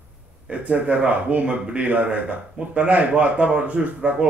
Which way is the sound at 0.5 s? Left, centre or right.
Right.